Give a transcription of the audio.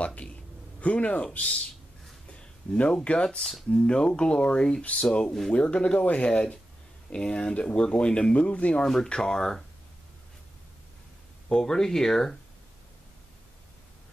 Lucky. Who knows? No guts, no glory. So we're going to go ahead and we're going to move the armored car over to here.